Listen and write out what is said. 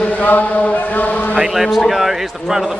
8 laps to go. Here's the front of the